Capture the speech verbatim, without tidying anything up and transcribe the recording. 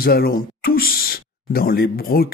Allons tous dans les.